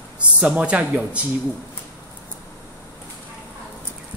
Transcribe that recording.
什么叫有机物？